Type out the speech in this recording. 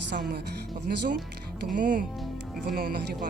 Саме внизу, тому воно нагріває.